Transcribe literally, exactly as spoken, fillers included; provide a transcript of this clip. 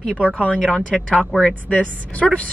People are calling it on TikTok, where it's this sort of